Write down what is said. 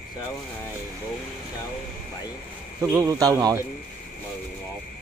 6 2 4 6 7 Lúc tao ngồi. 9 10 1.